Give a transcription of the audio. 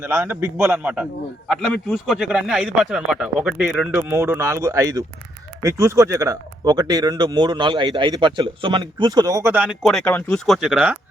ఎలా అంటే బిగ్ బోల్ అనమాట. అట్లా మీరు చూసుకోవచ్చు ఇక్కడ అన్ని 5 పచ్చలు అనమాట. 1 2 3 4 5 మీరు చూసుకోవచ్చు ఇక్కడ 1 2 3 4 5 5 పచ్చలు. సో మనకి చూసుకోవచ్చు ఒక్కొక్క దానికి కూడా ఇక్కడ మనం చూసుకోవచ్చు ఇక్కడ.